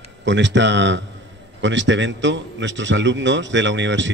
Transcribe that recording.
Con este evento, nuestros alumnos de la Universidad.